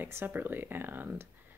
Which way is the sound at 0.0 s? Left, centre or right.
Right.